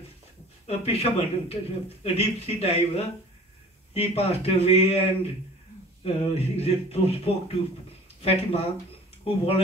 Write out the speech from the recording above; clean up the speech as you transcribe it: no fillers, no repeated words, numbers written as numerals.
A fisherman, a deep sea diver. He passed away and he spoke to Fatima, who